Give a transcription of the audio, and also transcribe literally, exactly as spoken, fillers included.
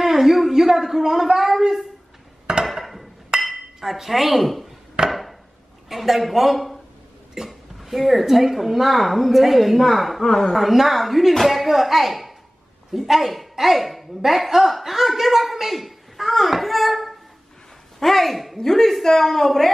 You you got the coronavirus? I can't. And they won't. Here, take them. Nah, I'm good. Nah, uh, nah, you need to back up. Hey, hey, hey, back up. Uh, get away from me. Uh, girl. Hey, you need to stay on over there.